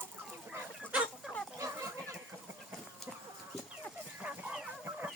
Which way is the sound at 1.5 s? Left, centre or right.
Right.